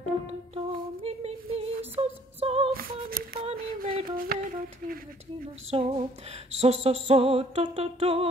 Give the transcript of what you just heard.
Do, do, do, mi, mi, mi, so, so, so, fa, mi, fa, mi, re, do, re, do, ti, la, ti, la, so. So, so, so, do, do, do.